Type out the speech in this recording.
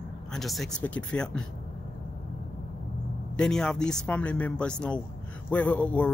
And just expect it fi happen. Then yuh have these family members now weh